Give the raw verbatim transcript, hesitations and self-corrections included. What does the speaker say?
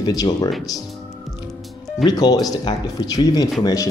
Individual words. Recall is the act of retrieving information.